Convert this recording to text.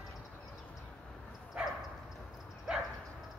(no speech)